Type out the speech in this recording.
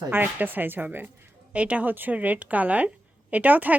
আর একটা সাইজ হবে। এটা হচ্ছে রেড কালার, এটাও থাকবে।